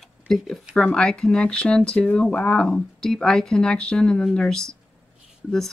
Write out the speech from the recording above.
From eye connection too. Wow. Deep eye connection. And then there's this